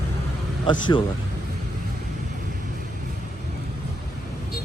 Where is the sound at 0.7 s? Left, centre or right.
Centre.